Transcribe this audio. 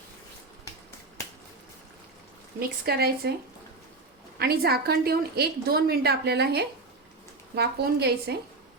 Mix करायचं आहे आणि झाकण ठेवून 1-2 मिनटं आपल्याला हे वाफवून घ्यायचं आहे.